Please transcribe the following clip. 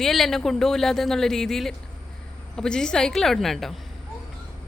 നീയല്ലേ എന്നെ കൊണ്ടുപോകില്ലാതെ എന്നുള്ള രീതിയിൽ. അപ്പോൾ ചേച്ചി സൈക്കിൾ ഓടണം കേട്ടോ.